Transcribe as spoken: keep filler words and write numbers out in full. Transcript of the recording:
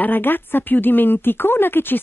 Ragazza più dimenticona che ci.